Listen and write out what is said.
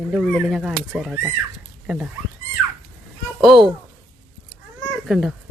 ഇതിന്റെ ഉള്ളിൽ ഞാൻ കാണിച്ചു തരാം കേട്ടോ. കണ്ടോ? ഓ കണ്ടോ?